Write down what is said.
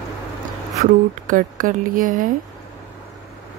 Fruit cut कर लिया है।